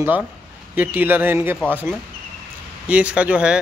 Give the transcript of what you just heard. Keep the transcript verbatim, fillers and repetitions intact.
ये टीलर है इनके पास में। ये इसका जो है।